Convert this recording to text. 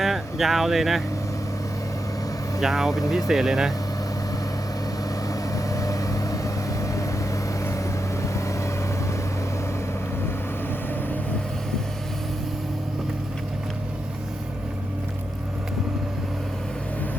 ยาวเลยนะ ยาวเป็นพิเศษเลยนะ